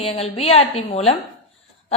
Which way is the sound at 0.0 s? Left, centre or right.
Left.